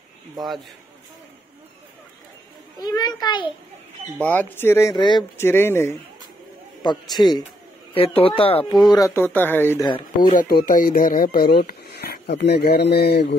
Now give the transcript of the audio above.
बाज। ईमन का ये? बाज चिरई रे, चिरई नहीं, पक्षी। ये तोता, पूरा तोता है इधर, पूरा तोता इधर है। पैरोट अपने घर में।